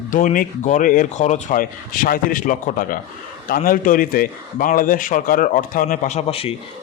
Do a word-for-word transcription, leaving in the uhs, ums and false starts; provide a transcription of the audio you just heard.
দৈনিক গড়ে এর খরচ হয় সাঁইত্রিশ লক্ষ টাকা। টানেল তৈরিতে বাংলাদেশ সরকারের অর্থায়নের পাশাপাশি।